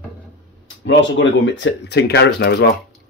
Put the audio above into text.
We're also going to go with tin carrots now as well.